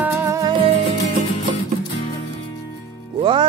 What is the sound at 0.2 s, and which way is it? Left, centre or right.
Music, right.